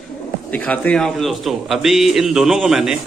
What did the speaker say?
दिखाते हैं आप दोस्तों। अभी इन दोनों को मैंने।